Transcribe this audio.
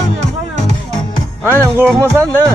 Aynen, qorxmasan değil mi?